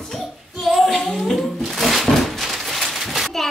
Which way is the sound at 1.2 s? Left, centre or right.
Centre.